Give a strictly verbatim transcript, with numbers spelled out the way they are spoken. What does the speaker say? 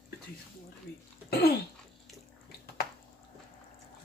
It tastes watery.